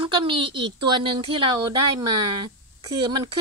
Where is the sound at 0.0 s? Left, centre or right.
Centre.